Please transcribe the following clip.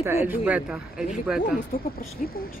Это Эльжбета, Эльжбета. Мы столько прошли, получается.